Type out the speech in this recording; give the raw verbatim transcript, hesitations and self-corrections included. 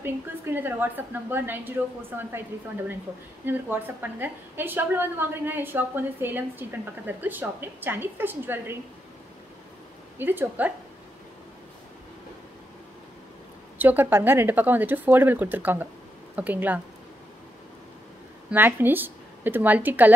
ஷாப்பிங்க்கு ஸ்க்ரீனில் தர WhatsApp number nine zero four seven five three seven double nine four இந்த நம்பருக்கு வாட்ஸ்அப் பண்ணுங்க. என் ஷாப்பில் வந்து வாங்குறீங்கன்னா என் ஷாப் வந்து சேலம் ஸ்டீல் பிளான்ட் பக்கத்தில் இருக்குது. Shop name Chinese fashion jewellery. இது சோக்கர். சோக்கர் பாருங்க, ரெண்டு பக்கம் வந்துட்டு ஃபோல்டபிள் கொடுத்துருக்காங்க. ஓகேங்களா? Matte finish with multi colour.